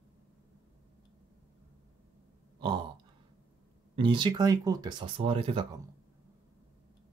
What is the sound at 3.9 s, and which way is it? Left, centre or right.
Speech, centre.